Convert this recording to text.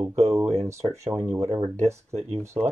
Go and start showing you whatever disk that you've selected.